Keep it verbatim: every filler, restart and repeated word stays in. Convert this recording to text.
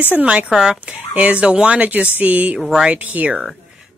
Nissan Micra is the one that you see right here.